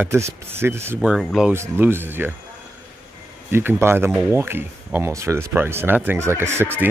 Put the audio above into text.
At this, see, this is where Lowe's loses you. You can buy the Milwaukee almost for this price, and that thing's like a 60